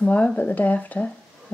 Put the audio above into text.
Tomorrow, but the day after.